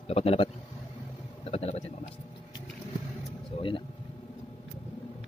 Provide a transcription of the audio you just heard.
Lapat na lapat. Lapat na lapat yan mga master. So, ayan na.